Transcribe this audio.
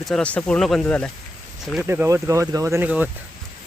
रस्ता पूर्ण बंद झाला आहे. सगळीकडे गवत गवत गवत आणि गवत.